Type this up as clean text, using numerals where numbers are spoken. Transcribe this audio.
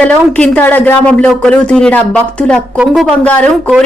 కింతాడ గ్రామంలో కొలువు తీరిన భక్తుల కొంగు బంగారం.